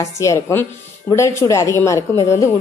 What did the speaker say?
ஜாஸ்தியாக இருக்கும், உடல் சூடு அதிகமாக இருக்கும். இது வந்து.